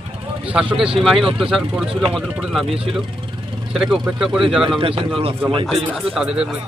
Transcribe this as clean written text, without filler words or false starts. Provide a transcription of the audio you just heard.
শাসকের সীমাহীন অত্যাচার করেছিল, আমাদের উপরে নামিয়েছিল, সেটাকে উপেক্ষা করে যারা নমিনেশন জমা দিতে গিয়েছিল তাদের।